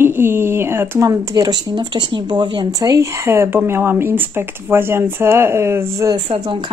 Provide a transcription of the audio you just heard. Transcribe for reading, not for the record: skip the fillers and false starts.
I tu mam dwie rośliny, wcześniej było więcej, bo miałam inspekt w łazience z sadzonkami.